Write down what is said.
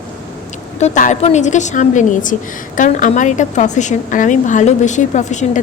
তো তারপর নিজেকে সামলে নিয়েছি, কারণ আমার এটা প্রফেশন আর আমি ভালোবেসে এই প্রফেশনটা।